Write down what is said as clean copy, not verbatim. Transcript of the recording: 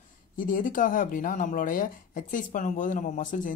இது எதுக்காக அப்படின்னா நம்மளுடைய எக்ஸசைஸ் பண்ணும்போது நம்ம மசில்ஸ்.